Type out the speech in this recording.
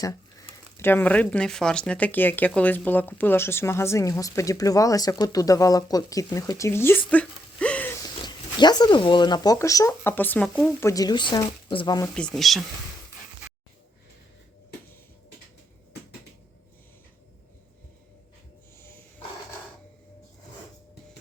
Прям рибний фарш. Не такий, як я колись була купила щось в магазині, господі, плювалася, коту давала, кіт не хотів їсти. Я задоволена поки що, а по смаку поділюся з вами пізніше.